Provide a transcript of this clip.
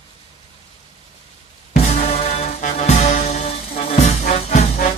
(no speech)